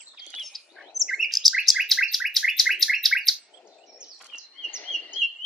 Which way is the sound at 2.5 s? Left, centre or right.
Centre.